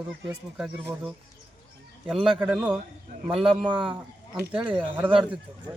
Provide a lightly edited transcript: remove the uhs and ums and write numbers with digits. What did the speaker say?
Facebook ಆಗಿರ್ಬೋದು, ಎಲ್ಲ ಕಡೆನೂ ಮಲ್ಲಮ್ಮ ಅಂತೇಳಿ ಹರಿದಾಡ್ತಿತ್ತು.